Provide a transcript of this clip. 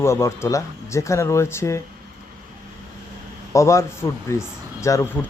বটতলা, যেখানে রয়েছে over foot bridge, যার উপর।